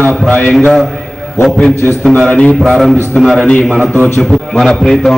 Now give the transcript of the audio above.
ప్రాయంగా open చేస్తున్నారని, ప్రారంభిస్తున్నారని మనతో చెప్పు మన ప్రియతమ.